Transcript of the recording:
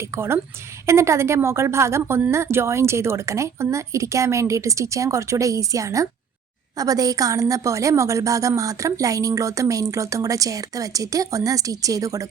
കിട്ടിക്കോളും. എന്നിട്ട് അതിന്റെ മുകൾ ഭാഗം ഒന്ന് ജോയിൻ ചെയ്ത് കൊടുക്കണേ. ഒന്ന് ഇരിക്കാൻ വേണ്ടിയിട്ട് സ്റ്റിച്ച് ചെയ്യാൻ കുറച്ചുകൂടെ ഈസിയാണ്. അപ്പോൾ അതേ കാണുന്ന പോലെ മുകൾ ഭാഗം മാത്രം ലൈനിങ് ക്ലോത്തും മെയിൻ ക്ലോത്തും കൂടെ ചേർത്ത് വെച്ചിട്ട് ഒന്ന് സ്റ്റിച്ച് ചെയ്ത് കൊടുക്കുക.